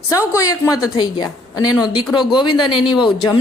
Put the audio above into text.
સૌ કોઈ એકમત થઈ ગયા અને એનો દીકરો ગોવિંદ અને એની વહુ.